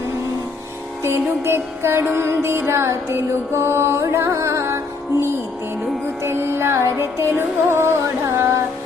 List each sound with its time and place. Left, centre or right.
1.0 s music: right
6.2 s music: right